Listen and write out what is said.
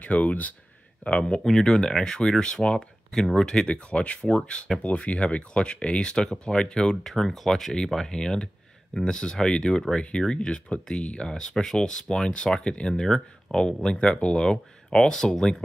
Codes. When you're doing the actuator swap, you can rotate the clutch forks. For example, if you have a clutch A stuck applied code, turn clutch A by hand. And this is how you do it right here. You just put the special spline socket in there. I'll link that below. I'll also link